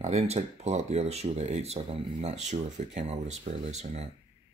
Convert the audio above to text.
I didn't pull out the other shoe they ate, so I'm not sure if it came out with a spare lace or not.